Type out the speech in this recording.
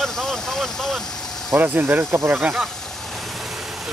Está bueno, está bueno, está bueno. Ahora sí, enderezca por acá.